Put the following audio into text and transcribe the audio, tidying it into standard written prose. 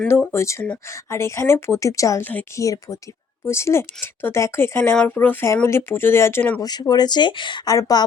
ওই জন্য। আর এখানে প্রদীপ জ্বালতে হয়, ঘিয়ের প্রদীপ, বুঝলে তো? দেখো এখানে আমার পুরো ফ্যামিলি পুজো দেওয়ার জন্য বসে পড়েছে। আর।